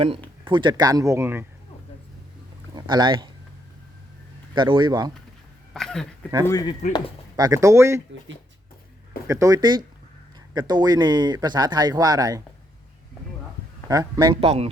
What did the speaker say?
อนผู้จัดการวงนี่ อะไร กระดุยบอก กระตุยไปปรึ ปลากระตุย ตุยติ กระตุยติ๊ก กระตุยนี่ภาษาไทยเขาว่าอะไร ฮะแมงป่อง